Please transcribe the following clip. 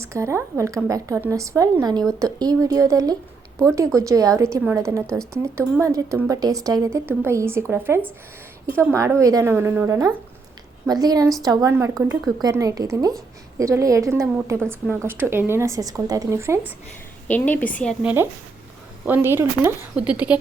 ನಮಸ್ಕಾರ, welcome back to Aruna's World. ನಾನಿವತ್ತು ಈ ವಿಡಿಯೋದಲ್ಲಿ ಬೋಟಿ ಗೊಜ್ಜು ಯಾವ ರೀತಿ ಮಾಡೋದನ್ನು ತೋರಿಸ್ತೀನಿ. ತುಂಬ ಅಂದರೆ ತುಂಬ ಟೇಸ್ಟಾಗಿರುತ್ತೆ, ತುಂಬ ಈಸಿ ಕೂಡ ಫ್ರೆಂಡ್ಸ್. ಈಗ ಮಾಡುವ ವಿಧಾನವನ್ನು ನೋಡೋಣ. ಮೊದಲಿಗೆ ನಾನು ಸ್ಟವ್ ಆನ್ ಮಾಡಿಕೊಂಡು ಕುಕ್ಕರ್ನ ಇಟ್ಟಿದ್ದೀನಿ. ಇದರಲ್ಲಿ 2ರಿಂದ 3 ಟೇಬಲ್ ಸ್ಪೂನ್ ಆಗೋಷ್ಟು ಎಣ್ಣೆನ ಸೇರಿಸ್ಕೊಳ್ತಾ ಇದ್ದೀನಿ ಫ್ರೆಂಡ್ಸ್. ಎಣ್ಣೆ ಬಿಸಿ ಆದಮೇಲೆ ಒಂದು ಈರುಳ್ಳಿನ ಉದ್ದುದ್ದಕ್ಕೆ.